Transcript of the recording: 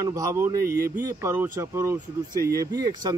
महानुभावों ने ये भी परोक्ष अपरोक्ष रूप से ये भी एक।